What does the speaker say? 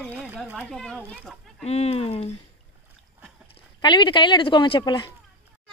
ம், கழுவிட்டு கையில் எடுத்துக்கோங்க செப்பலை.